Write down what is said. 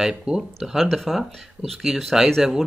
को, तो हर दफ़ा उसकी जो साइज़ है वो।